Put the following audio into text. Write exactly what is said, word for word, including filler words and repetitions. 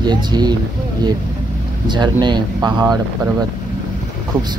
ये झील, ये झरने, पहाड़, पर्वत खूबसूरत।